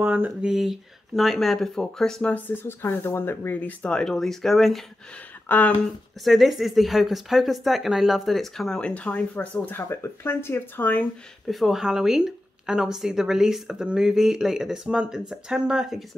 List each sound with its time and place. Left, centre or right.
0.0 s speech: right
0.4 s speech: centre
2.5 s speech: left
4.0 s speech: centre
5.5 s speech: left
6.2 s speech: centre; by 9.8 s left
9.8 s speech: left
11.4 s speech: centre